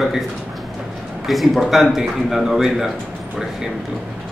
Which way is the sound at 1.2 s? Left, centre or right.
Centre.